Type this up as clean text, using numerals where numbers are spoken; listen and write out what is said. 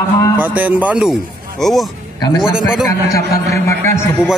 Kabupaten Bandung. Oh, Kami sampaikan ucapan terima kasih.